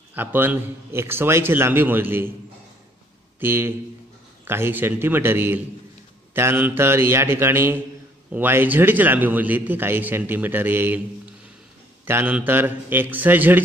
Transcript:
आपण XYची लांबी मोजली, ती काही सेंटीमीटर येईल. त्यानंतर या ठिकाणी YZची लांबी मोजली, ती काही सेंटीमीटर येईल. त्यानंतर XZ.